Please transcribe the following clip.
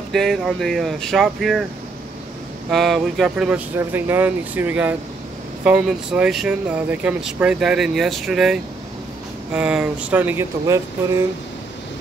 Update on the shop here. We've got pretty much everything done. You can see we got foam insulation. They come and sprayed that in yesterday. We're starting to get the lift put in.